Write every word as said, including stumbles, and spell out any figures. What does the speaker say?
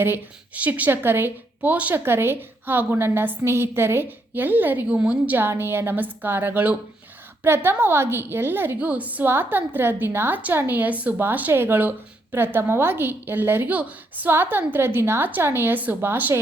ಶಿಕ್ಷಕರೇ, ಪೋಷಕರೇ ಹಾಗೂ ನನ್ನ ಸ್ನೇಹಿತರೇ, ಎಲ್ಲರಿಗೂ ಮುಂಜಾನೆಯ ನಮಸ್ಕಾರಗಳು. ಪ್ರಥಮವಾಗಿ ಎಲ್ಲರಿಗೂ ಸ್ವಾತಂತ್ರ್ಯ ದಿನಾಚರಣೆಯ ಶುಭಾಶಯಗಳು. ಪ್ರಥಮವಾಗಿ ಎಲ್ಲರಿಗೂ ಸ್ವಾತಂತ್ರ್ಯ ದಿನಾಚರಣೆಯ ಶುಭಾಶಯ.